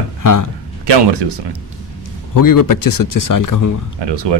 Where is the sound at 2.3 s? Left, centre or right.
Left.